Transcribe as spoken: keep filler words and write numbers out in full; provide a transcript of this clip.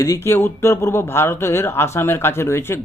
এদিকে উত্তর পূর্ব ভারতের আসামের কাছে রয়েছে।